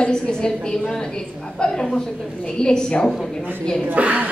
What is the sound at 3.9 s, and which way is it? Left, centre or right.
Speech, right.